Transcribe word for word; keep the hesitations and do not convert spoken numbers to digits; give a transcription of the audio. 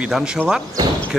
বিধানসভার।